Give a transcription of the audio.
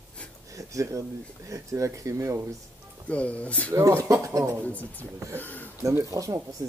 J'ai rien dit. C'est la Crimée en Russie. Non mais franchement, pensez.